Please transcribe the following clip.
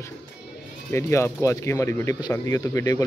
यदि आपको आज की हमारी वीडियो पसंद आई हो तो वीडियो को।